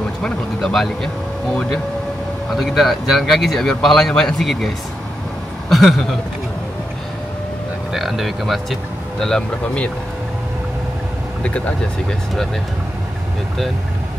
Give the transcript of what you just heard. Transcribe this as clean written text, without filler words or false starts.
Macam mana kalau kita balik ya? Mau udah? Atau kita jalan kaki sih biar pahalanya banyak sedikit, guys. Nah, kita on the way ke masjid dalam berapa menit? Deket aja sih, guys, sebenarnya. U-turn.